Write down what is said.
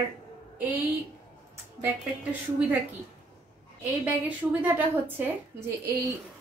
এই ব্যাকপ্যাকটার সুবিধা কি? এই ব্যাগের সুবিধাটা হচ্ছে যে এই